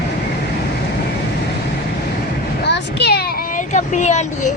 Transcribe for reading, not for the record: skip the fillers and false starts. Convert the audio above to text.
Company വണ്ടിയെ.